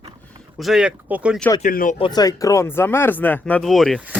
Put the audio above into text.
Уже як окончательно оцей кран замерзне на дворі.